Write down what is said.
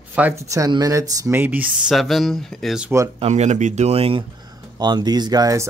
5 to 10 minutes, maybe 7 is what I'm going to be doing on these guys.